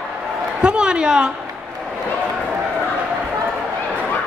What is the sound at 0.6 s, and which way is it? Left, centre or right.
Speech, centre.